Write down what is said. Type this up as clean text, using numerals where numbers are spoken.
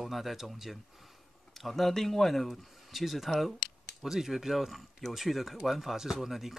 纳在中间。好，那另外呢，其实它我自己觉得比较有趣的玩法是说呢，你。